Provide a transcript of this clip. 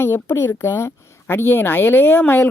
எப்படி இருக்கேன்? அடியேன் அயலே மயல்.